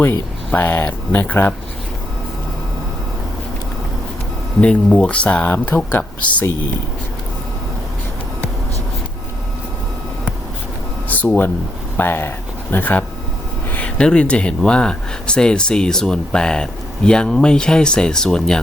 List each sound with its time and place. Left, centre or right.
0.5 s speech: left
4.6 s speech: centre
11.1 s speech: centre